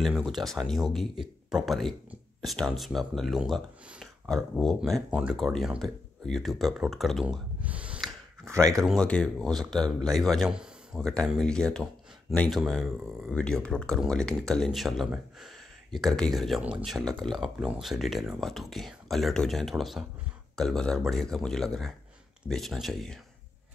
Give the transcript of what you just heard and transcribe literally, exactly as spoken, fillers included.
में कुछ आसानी होगी। एक प्रॉपर एक स्टांस मैं अपना लूँगा और वो मैं ऑन रिकॉर्ड यहाँ पे यूट्यूब पे अपलोड कर दूँगा। ट्राई करूँगा कि हो सकता है लाइव आ जाऊँ अगर टाइम मिल गया तो, नहीं तो मैं वीडियो अपलोड करूँगा। लेकिन कल इंशाल्लाह मैं ये करके ही घर जाऊँगा। इंशाल्लाह कल आप लोगों से डिटेल में बात होगी। अलर्ट हो जाएँ थोड़ा सा, कल बाज़ार बढ़ेगा मुझे लग रहा है, बेचना चाहिए।